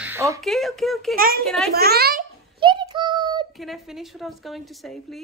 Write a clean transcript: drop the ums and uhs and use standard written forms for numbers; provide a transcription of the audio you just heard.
Okay. Can I finish? Unicorn. Can I finish what I was going to say, please?